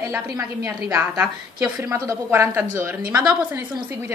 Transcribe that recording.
È la prima che mi è arrivata, che ho firmato dopo 40 giorni, ma dopo se ne sono seguite.